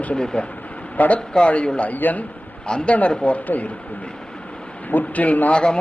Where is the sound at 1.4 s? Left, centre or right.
Left.